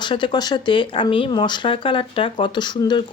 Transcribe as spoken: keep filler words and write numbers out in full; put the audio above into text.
কষাতে কষাতে আমি মশলার কালারটা কত সুন্দর।